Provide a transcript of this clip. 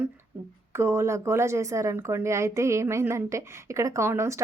గోల గోల చేశారనుకోండి. అయితే ఏమైందంటే ఇక్కడ కౌంట్ డౌన్.